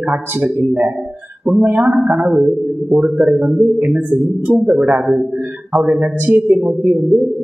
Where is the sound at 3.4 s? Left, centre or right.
Right.